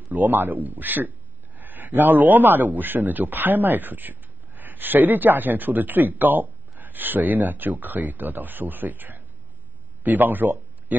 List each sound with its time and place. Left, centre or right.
0.1 s a man's voice: right